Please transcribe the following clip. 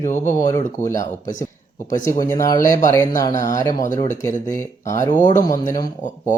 രൂപ പോലും എടുക്കൂല. ഉപ്പച്ചി കുഞ്ഞുനാളിലെ പറയുന്നതാണ്, ആരും മുതലെടുക്കരുത്, ആരോടും ഒന്നിനും.